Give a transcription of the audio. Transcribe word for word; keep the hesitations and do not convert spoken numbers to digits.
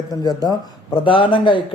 ప్రయత్నం చేద్దాం. ప్రధానంగా ఇక్కడ.